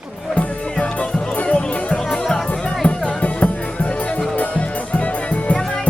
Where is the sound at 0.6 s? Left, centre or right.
Left.